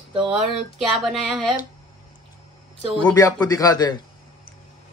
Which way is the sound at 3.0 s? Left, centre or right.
Centre.